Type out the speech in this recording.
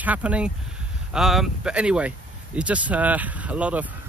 Happening. But anyway, it's just a lot of